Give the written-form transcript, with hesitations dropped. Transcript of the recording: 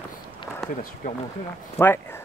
C'est la super montée là. Ouais.